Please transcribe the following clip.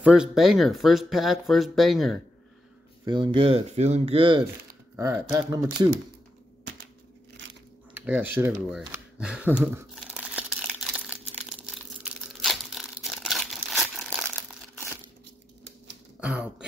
First banger, first pack, first banger. Feeling good, feeling good. All right, pack number 2. I got shit everywhere.